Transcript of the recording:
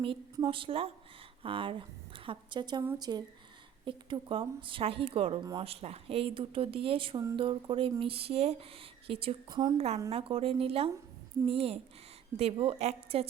Meet মশলা আর half চা চামচের একটু কম শাহি গরম মশলা। এই দুটো দিয়ে সুন্দর করে মিশিয়ে কিছুক্ষণ রান্না করে নিলাম। নিয়ে দেব 1 চা।